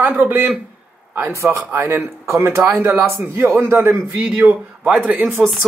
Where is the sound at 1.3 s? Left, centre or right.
Right.